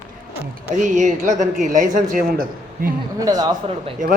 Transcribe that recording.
అది ఎట్లా, దానికి లైసెన్స్ ఏముండదు? ఉండదు, off road bike.